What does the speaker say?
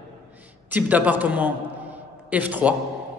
Type d'appartement F3.